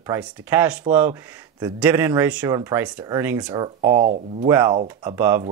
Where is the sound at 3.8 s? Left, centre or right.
Right.